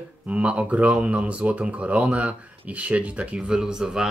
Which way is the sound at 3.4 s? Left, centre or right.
Centre.